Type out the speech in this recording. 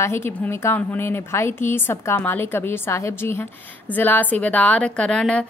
की भूमिका उन्होंने निभाई थी। सबका मालिक कबीर साहिब जी हैं। जिला सेवादार करण।